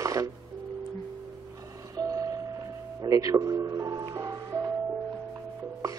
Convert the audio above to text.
Nem. Elég sok.